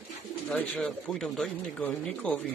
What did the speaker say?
Także pójdą do innych gołębników i